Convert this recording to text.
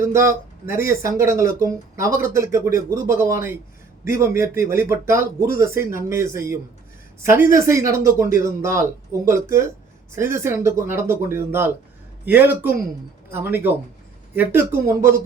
இருந்தால் நிறைய சங்கடங்களுக்கும் நவகிரகத்தில் இருக்கக்கூடிய குரு பகவானை தீபம் ஏற்றி வழிபட்டால் குரு தசை நன்மையை செய்யும். சனி தசை நடந்து கொண்டிருந்தால், உங்களுக்கு சனி தசை நடந்து கொண்டிருந்தால் 7க்கும் மன்னிக்கவும் 8க்கும் 9க்கும்.